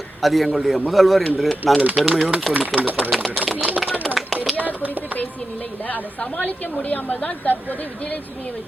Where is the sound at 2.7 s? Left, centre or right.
Right.